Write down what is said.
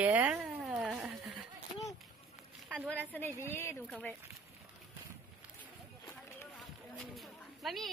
सान्दुंआ दासो नै जि दुंखांबाय। मामि।